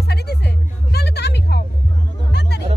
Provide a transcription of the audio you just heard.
ছাড়ি দিছে, তাহলে তো আমি খাওয়াবো। তাড়াতাড়ি।